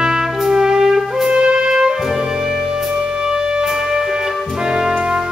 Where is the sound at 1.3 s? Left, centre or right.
Right.